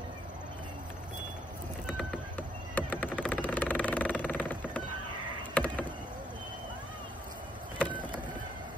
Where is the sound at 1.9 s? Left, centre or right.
Centre.